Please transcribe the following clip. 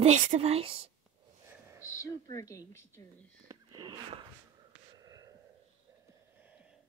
This device? Super gangsters.